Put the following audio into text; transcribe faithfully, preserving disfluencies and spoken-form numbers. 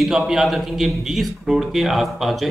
तो आप याद रखेंगे बीस करोड़ के आसपास जो है।